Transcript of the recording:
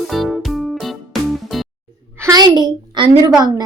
Hi అండి, అందరూ బాగున్నారు?